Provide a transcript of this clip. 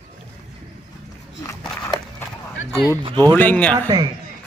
Good bowling.